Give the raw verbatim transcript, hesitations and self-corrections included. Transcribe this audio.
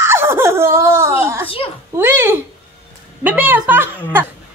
C'est dur. Oui. Bébé, pas.